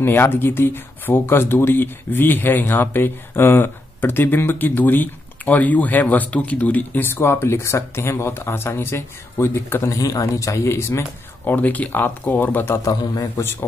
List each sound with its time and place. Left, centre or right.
0.0 s speech: left
7.1 s speech: left
9.9 s speech: left
10.7 s speech: left
11.4 s speech: left
12.7 s a man's voice: left
13.4 s speech: left